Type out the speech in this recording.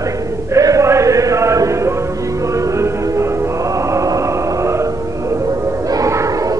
Et voyez la ironie que je suis capable.